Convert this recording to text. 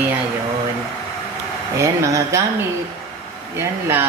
Ayun. Ayan, mga gamit. Yan lang.